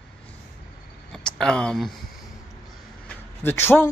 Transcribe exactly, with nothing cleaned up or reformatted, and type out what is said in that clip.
Um, the trunk.